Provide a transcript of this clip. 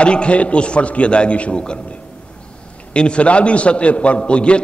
है तो उस फ़र्ज़ की अदायगी शुरू कर दे। इनफिरादी सतह पर तो ये।